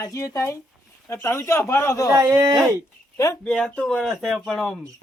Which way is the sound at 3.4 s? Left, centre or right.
Centre.